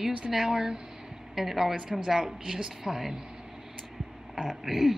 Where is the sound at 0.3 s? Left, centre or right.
Centre.